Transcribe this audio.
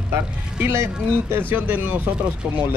Y la intención de nosotros, como le